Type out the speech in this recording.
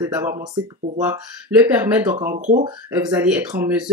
D'avoir mon site pour pouvoir le permettre. Donc, en gros, vous allez être en mesure